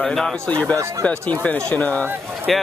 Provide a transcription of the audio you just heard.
And obviously your best team finish in Yeah.